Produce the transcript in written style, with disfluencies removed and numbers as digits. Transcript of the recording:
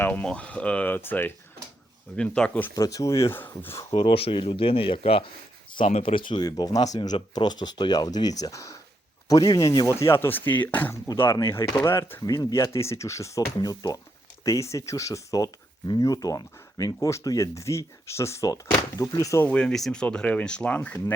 Цей. Він також працює в хорошої людини, яка саме працює, бо в нас він вже просто стояв. Дивіться, в порівнянні, от ятовський ударний гайковерт, він б'є 1600 ньютон. 1600 ньютон. Він коштує 2600. Доплюсовуємо 800 гривень шланг. Не